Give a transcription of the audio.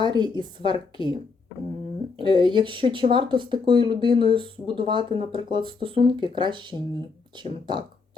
І сварки. Якщо чи варто з такою людиною будувати, наприклад, стосунки, краще ні, чим так.